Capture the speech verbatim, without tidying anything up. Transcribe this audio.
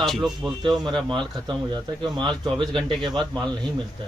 आप लोग बोलते हो मेरा माल खत्म हो जाता है, क्योंकि माल चौबीस घंटे के बाद माल नहीं मिलता है।